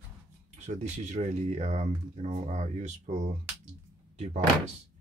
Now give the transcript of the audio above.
So this is really useful device.